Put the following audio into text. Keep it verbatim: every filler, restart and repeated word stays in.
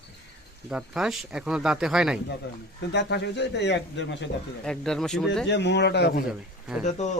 দাঁত ফাঁস, এখনো দাঁতে হয় নাই। দাঁত হয় না। কিন্তু দাঁত ফাঁস হয়েছে, এটা এই এক দেড় মাসে দাঁতে যাবে। এক দেড় মাসের মধ্যে কিন্তু যে মোহরাটা এখন দাঁতে যাবে, হ্যাঁ। এটা তো।